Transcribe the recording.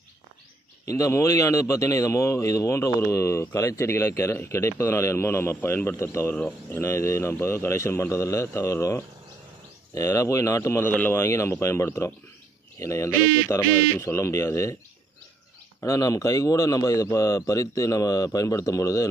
இந்த மூலிகையானது பார்த்திங்கன்னா இது போன்ற ஒரு களைச்செடிகளை கிடைப்பதனால என்னமோ நம்ம பயன்படுத்த தவறுறோம். ஏன்னா இது நம்ம கலெக்ஷன் பண்ணுறதில்ல தவறுறோம். நேராக போய் நாட்டு மருந்துகளில் வாங்கி நம்ம பயன்படுத்துகிறோம். ஏன்னா எந்த அளவுக்கு தரமாக இருக்குன்னு சொல்ல முடியாது. ஆனால் நம்ம கைகூட நம்ம இதை பறித்து நம்ம பயன்படுத்தும் பொழுது.